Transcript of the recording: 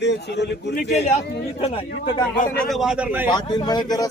शिरोली तुम्ही केले असं इथं नाही, इथं काय अडण्याचा बाजार नाही. पाटील.